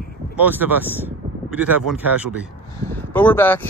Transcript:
Most of us. We did have one casualty, but we're back.